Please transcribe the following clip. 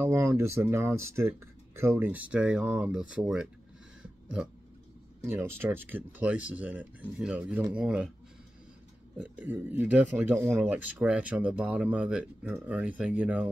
How long does the non-stick coating stay on before it, you know, starts getting places in it? And, you know, you don't want to, you definitely don't want to like scratch on the bottom of it or anything, you know.